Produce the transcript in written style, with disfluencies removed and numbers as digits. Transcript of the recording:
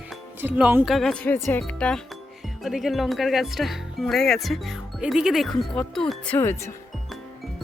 যে লঙ্কা গাছ হয়েছে একটা, ওদিকে লঙ্কার গাছটা মরে গেছে। এদিকে দেখুন কত উচ্ছে হয়েছে।